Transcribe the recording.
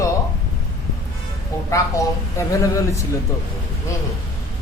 কোটা কম। Available ছিল তো। হুম।